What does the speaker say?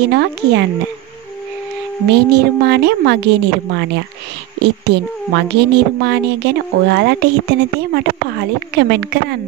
තියෙනවා කියන්න. මේ නිර්මාණය මගේ නිර්මාණයක්. ඉතින් මගේ නිර්මාණය ගැන ඔයාලට හිතෙන දේ මට පහලින් කමෙන්ට් කරන්න.